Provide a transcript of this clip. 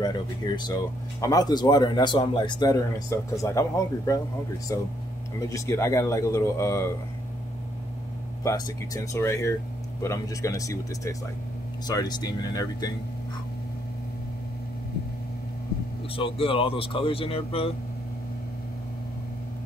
Right over here. So my mouth is watering. That's why I'm like stuttering and stuff, because like I'm hungry, bro. I'm hungry. So I'm gonna just get, I got like a little plastic utensil right here, but I'm just gonna see what this tastes like. It's already steaming and everything. Looks so good. All those colors in there, bro.